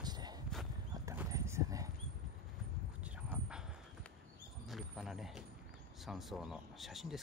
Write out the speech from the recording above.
じであったみたいですよね。こちらがこんな立派なね、山荘の写真です。